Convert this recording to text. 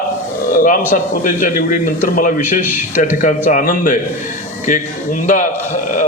राम सातपुतेंच्या निवडीनंतर मला विशेष त्या ठिकाणचा आनंद आहे की एक उमदा.